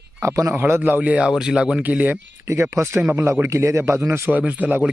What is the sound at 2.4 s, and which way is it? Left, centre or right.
A man's voice, right.